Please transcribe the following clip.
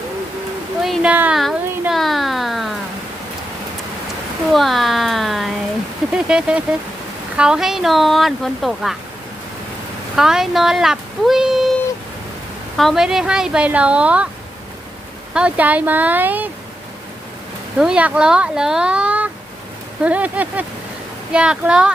เอ้ยน่าเอ้ยน่า ว้าย เขาให้นอนฝนตกอ่ะ เขาให้นอนหลับปุ้ย เขาไม่ได้ให้ไปล้อ เข้าใจไหม หนูอยากเลาะเหรอ อยากเลาะ